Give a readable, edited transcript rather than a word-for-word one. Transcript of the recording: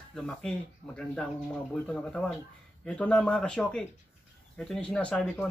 Lumaki, maganda ang mga bulto ng katawan. Ito na mga kasyoki. Ito na yung sinasabi ko.